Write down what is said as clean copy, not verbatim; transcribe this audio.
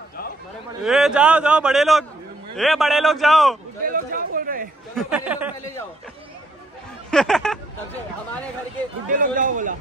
ए जाओ जाओ बड़े लोग, ए बड़े लोग जाओ। बड़े लोग जाओ बोल रहे हैं। पहले जाओ। सबसे हमारे घर के बुड्ढे लोग जाओ बोला।